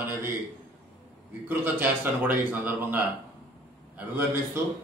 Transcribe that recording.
అనేది వికృత చేష్టను కూడా ఈ సందర్భంగా అభివర్ణిస్తూ.